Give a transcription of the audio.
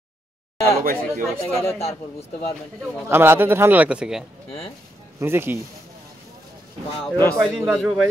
আলু পাইছি কি অবস্থা? গেলে তারপর বুঝতে পারবেন কি মজা। আমার হাতে তো ঠান্ডা লাগতেছে কে? হ্যাঁ, নিচে কি? কয়দিন বাঁচবো ভাই?